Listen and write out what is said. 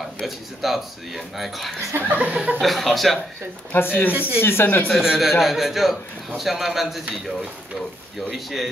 尤其是到慈颜那一块，就好像他牺牲了自己，对对对对对，就好像慢慢自己有一些。